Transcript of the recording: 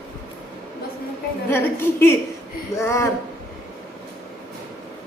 बस मग काय. धर की धर.